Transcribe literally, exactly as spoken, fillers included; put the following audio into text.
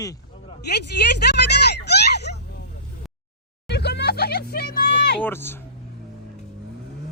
Jedź, jedź, dawaj, dawaj! Tylko mocno się trzymaj! Kurcz.